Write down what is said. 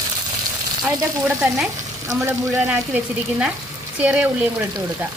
അതിന്റെ കൂടെ തന്നെ നമ്മൾ മുഴുവനാക്കി വെച്ചിരിക്കുന്ന ചെറിയ ഉള്ളിയും കൂടെ ഇട്ട് കൊടുക്കുക.